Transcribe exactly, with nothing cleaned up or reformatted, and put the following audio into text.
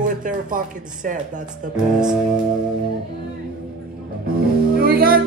With their fucking set. That's the best. Do we got